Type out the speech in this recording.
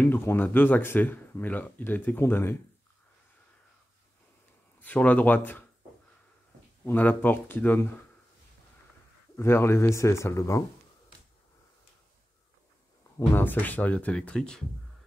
Donc on a deux accès, mais là, il a été condamné. Sur la droite, on a la porte qui donne vers les WC et salles de bain. On a un sèche-serviette électrique.